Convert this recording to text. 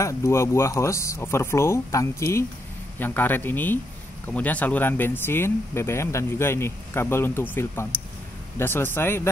Dua buah hose overflow, tangki yang karet ini, kemudian saluran bensin, BBM, dan juga ini kabel untuk fuel pump. Udah selesai, udah.